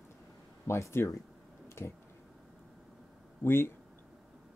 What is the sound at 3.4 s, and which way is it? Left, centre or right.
Speech, left.